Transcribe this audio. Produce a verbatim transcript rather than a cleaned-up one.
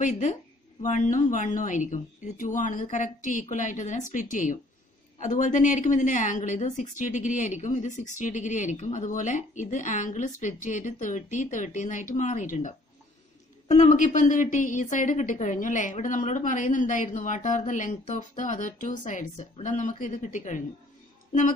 ഇത് വണ്ണും വണ്ണും ആയിരിക്കും. ഇത് ടു ആണെങ്കിൽ കറക്റ്റ് ഈക്വൽ ആയിട്ട് ഇതിനെ സ്പ്ലിറ്റ് ചെയ്യും. അതുപോലെ തന്നെ ആയിരിക്കും ഇതിന്റെ ആംഗിൾ. ഇത് സിക്സ്റ്റി ഡിഗ്രി ആയിരിക്കും, ഇത് സിക്സ്റ്റി ഡിഗ്രി ആയിരിക്കും. അതുപോലെ ഇത് ആംഗിൾ സ്പ്ലിറ്റ് ചെയ്തിട്ട് തേർട്ടി തേർട്ടി എന്നായിട്ട് മാറിയിട്ടുണ്ടാവും. അപ്പം നമുക്കിപ്പോൾ എന്ത് കിട്ടി? ഈ സൈഡ് കിട്ടിക്കഴിഞ്ഞു അല്ലേ? ഇവിടെ നമ്മളോട് പറയുന്നുണ്ടായിരുന്നു what are the length of the other two sides. ഇവിടെ നമുക്ക് ഇത് കിട്ടിക്കഴിഞ്ഞു. നമുക്ക്.